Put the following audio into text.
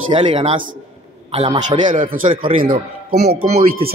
Le ganás a la mayoría de los defensores corriendo. ¿Cómo viste esa